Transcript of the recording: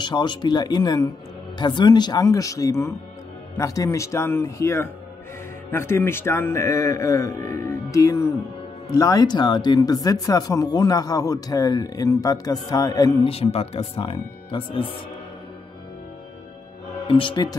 SchauspielerInnen persönlich angeschrieben, nachdem ich dann den Leiter, den Besitzer vom Ronacher Hotel in Bad Gastein, nicht in Bad Gastein, das ist im